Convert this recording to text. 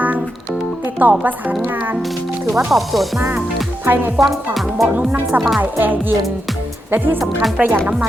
ติดต่อประสานงาน ถือว่าตอบโจทย์มาก ภายในกว้างขวางเบาะนุ่มนั่งสบาย แอร์เย็น และที่สำคัญประหยัดน้ำมัน